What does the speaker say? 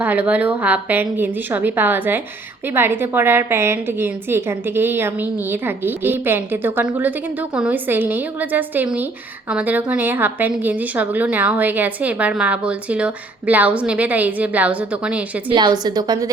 ভালো ভালো half pant, গেঞ্জি সবই পাওয়া যায়। ওই বাড়িতে পরার প্যান্ট, গেঞ্জি এখান থেকেই আমি নিয়ে থাকি। এই প্যান্টের দোকানগুলোতে কিন্তু কোনোই সেল নেই, ওগুলো জাস্ট এমনি। আমাদের ওখানে হাফ প্যান্ট, গেঞ্জি সবগুলো নেওয়া হয়ে গেছে। এবার মা বলছিল ব্লাউজ নেবে, তাই এই যে ব্লাউজের দোকানে এসেছি। ব্লাউজের দোকান তো।